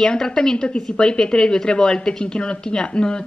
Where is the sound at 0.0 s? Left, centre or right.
Centre.